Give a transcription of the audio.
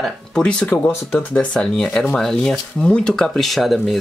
Por isso que eu gosto tanto dessa linha, era uma linha muito caprichada mesmo.